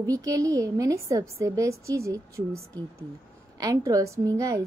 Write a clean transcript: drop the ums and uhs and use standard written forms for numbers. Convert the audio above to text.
Movie के लिए मैंने सबसे बेस्ट चीज़ें चूज़ की थी। And trust me guys.